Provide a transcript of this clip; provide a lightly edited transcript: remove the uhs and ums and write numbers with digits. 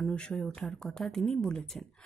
মানুষ হয়ে ওঠার কথা তিনি বলেছেন।